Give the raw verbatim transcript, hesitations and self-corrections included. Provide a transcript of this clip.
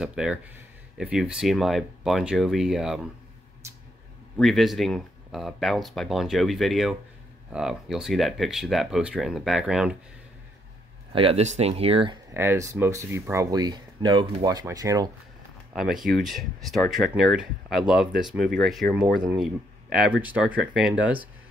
Up there. If you've seen my Bon Jovi um, revisiting uh, Bounce by Bon Jovi video, uh, you'll see that picture, that poster in the background. I got this thing here. As most of you probably know who watch my channel, I'm a huge Star Trek nerd. I love this movie right here more than the average Star Trek fan does.